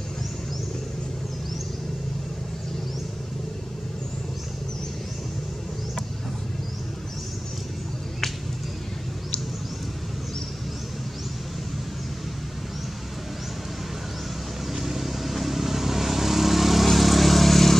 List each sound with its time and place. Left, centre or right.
14.7 s vehicle: centre